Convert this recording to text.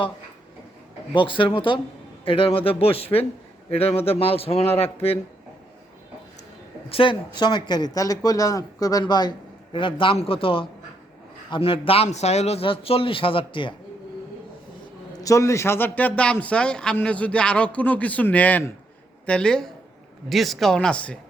বক্সের মতন, এটার মধ্যে বসবেন, এটার মধ্যে মাল সামানা রাখবেন, বুঝছেন? চমৎকারী। তাহলে কইবেন ভাই এটার দাম কত? আপনার দাম চাই হলো 40,000 টাকা। 40,000 টাকার দাম চাই। আপনি যদি আরও কোনো কিছু নেন তাহলে ডিসকাউন্ট আছে।